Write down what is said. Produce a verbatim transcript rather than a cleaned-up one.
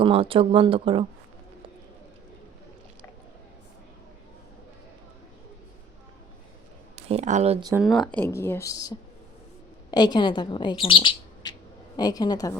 ঘুমাও, চোখ বন্ধ করো। এই আলোর জন্য এগিয়ে আসছে। এইখানে থাকো, এইখানে, এইখানে থাকো।